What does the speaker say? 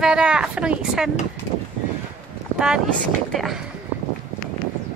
Hvad der er for nogle is henne. Der er et isskilt der.